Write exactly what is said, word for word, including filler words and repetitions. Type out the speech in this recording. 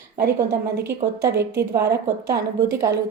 మరి కొంతమందికి కొత్త వ్యక్తి ద్వారా కొత్త అనుభూతి కలుగుతుంది.